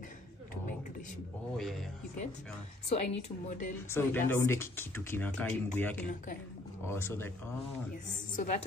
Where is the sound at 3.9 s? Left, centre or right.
Centre.